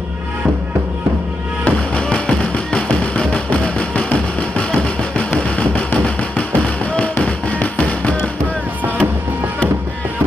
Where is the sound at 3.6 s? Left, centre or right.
Left.